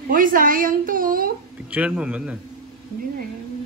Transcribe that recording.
Uy, sayang to, oh. Picturean mo man ah. Hindi na yan.